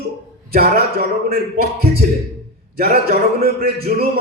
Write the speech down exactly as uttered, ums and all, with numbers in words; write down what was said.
যারা জনগণের পক্ষে ছিলেন, যারা জনগণের উপরে জুলুম।